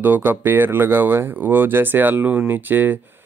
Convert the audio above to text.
दो का पेयर लगा हुआ है। वो जैसे आलू नीचे।